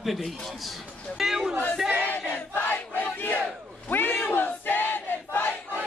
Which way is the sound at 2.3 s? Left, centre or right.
Left.